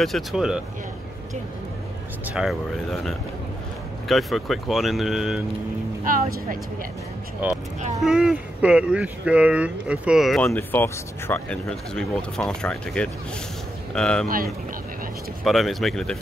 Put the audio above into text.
Go to the toilet? Yeah, doing It's terrible, really, don't it? Go for a quick one and then. Oh, I'll just wait till we get in there, I'm sure. Oh. Right, we should go find the fast track entrance because we bought a fast track ticket. I don't think that'll make much difference. But I don't think it's making a difference.